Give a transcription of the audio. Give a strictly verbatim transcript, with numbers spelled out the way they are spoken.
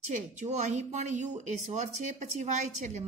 છે. જો અહીં પણ યુ એ સ્વર છે, પછી વાય છે, એટલે.